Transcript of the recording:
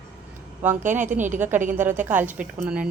వంకాయని అయితే నీట్గా కడిగిన తర్వాత కాల్చి పెట్టుకున్నానండి.